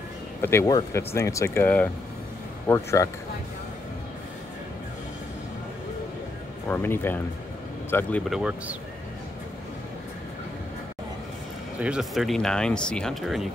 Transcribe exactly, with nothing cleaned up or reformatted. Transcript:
But they work. That's the thing. It's like a work truck or a minivan. It's ugly, but it works. So here's a thirty-nine Sea Hunter, and you